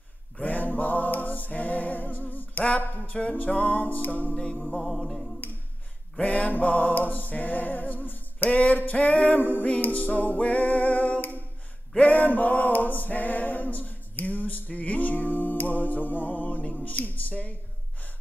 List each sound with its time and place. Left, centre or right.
0.4 s a capella: left
2.6 s a sound: left
3.0 s music: left
4.7 s music: centre
6.2 s music: left
12.0 s a sound: left